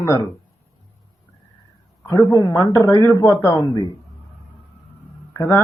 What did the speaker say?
ఉన్నారు. కడుపు మంట రగిలిపోతా ఉంది కదా.